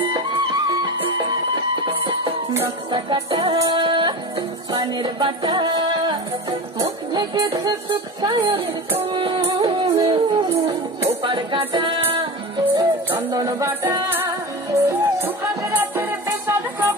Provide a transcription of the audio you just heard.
নকশা কাটা পানের বাটা, মুখ ঢেকেছে সুখ সায়রের কোণে। ওপার কাটা চন্দন বাটা, সুহাগ রাতের বেসাদ।